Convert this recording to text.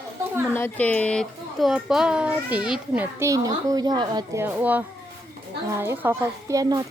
Mà nó chỉ tua bó tí thu nửa tí nó cũng do ở tiệt ua à ít khó khó tiền nó.